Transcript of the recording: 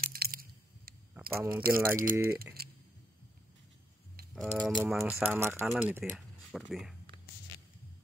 Apa mungkin lagi memangsa makanan itu ya sepertinya.